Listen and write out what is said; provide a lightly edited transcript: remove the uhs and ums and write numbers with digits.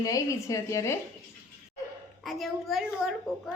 આવી છે અત્યારે. આજે હું ગળું હરખું.